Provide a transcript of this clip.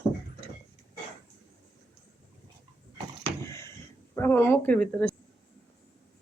আমার মুখের ভিতরে।